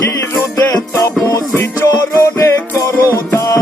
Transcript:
রুদে তব শ্রীচরণে করো।